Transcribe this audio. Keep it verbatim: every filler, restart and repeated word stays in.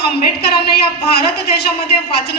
आंबेडकरांना या भारत देशामध्ये वाचणं.